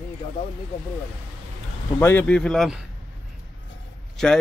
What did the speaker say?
तो भाई अभी फ़िलहाल चाय।